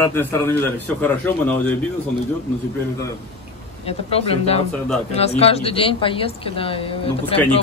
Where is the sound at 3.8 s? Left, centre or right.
Left.